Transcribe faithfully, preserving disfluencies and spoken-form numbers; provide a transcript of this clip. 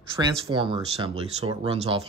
transformer assembly, so it runs off